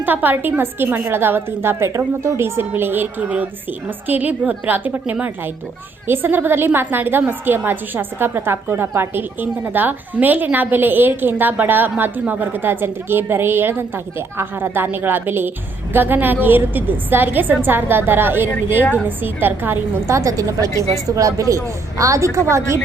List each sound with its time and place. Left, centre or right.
0.0 s a woman's voice: right
20.1 s a woman's voice: right